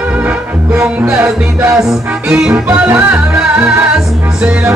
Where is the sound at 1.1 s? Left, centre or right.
Centre.